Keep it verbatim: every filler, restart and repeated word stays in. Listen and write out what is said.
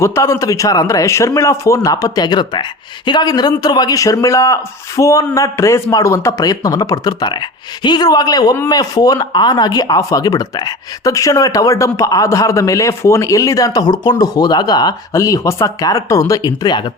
ಗೊತ್ತಾದಂತ ವಿಚಾರ ಅಂದ್ರೆ ಶರ್ಮಿಳಾ ಫೋನ್ ನಾಪತ್ತೆ ಆಗಿರುತ್ತೆ. ಹೀಗಾಗಿ ನಿರಂತರವಾಗಿ ಶರ್ಮಿಳಾ ಫೋನ್ ನ ಟ್ರೇಸ್ ಮಾಡುವಂತ ಪ್ರಯತ್ನವನ್ನು ಪಡ್ತಿರ್ತಾರೆ. ಹೀಗಿರುವಾಗಲೇ ಒಮ್ಮೆ ಫೋನ್ ಆನ್ ಆಗಿ ಆಫ್ ಆಗಿ ಬಿಡುತ್ತೆ. ತಕ್ಷಣವೇ ಟವರ್ ಡಂಪ್ ಆಧಾರದ ಮೇಲೆ ಫೋನ್ ಎಲ್ಲಿದೆ ಅಂತ ಹುಡ್ಕೊಂಡು ಹೋದಾಗ ಅಲ್ಲಿ ಹೊಸ ಕ್ಯಾರೆಕ್ಟರ್ ಒಂದು ಎಂಟ್ರಿ ಆಗುತ್ತೆ.